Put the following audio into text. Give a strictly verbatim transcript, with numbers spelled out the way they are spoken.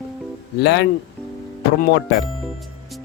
Land promoter.